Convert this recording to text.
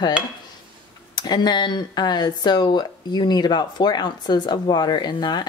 And then, so you need about 4 ounces of water in that.